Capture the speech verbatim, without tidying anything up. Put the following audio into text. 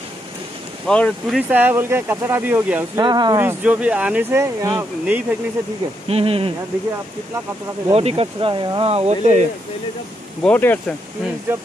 और टूरिस्ट आया बोल के कचरा भी हो गया उसमें। हाँ, हाँ, टूरिस्ट जो भी आने से यहाँ नहीं फेंकने से ठीक है। हम्म हम्म। यहाँ देखिए आप कितना कचरा। बहुत ही कचरा है। हाँ, वो तो है। पहले जब बहुत ही अच्छा। टूरिस्ट जब।